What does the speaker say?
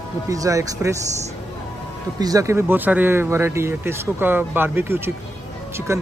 तो pizza express, तो pizza के भी बहुत सारे वैरायटी है। टेस्को का बारबेक्यू चिकन।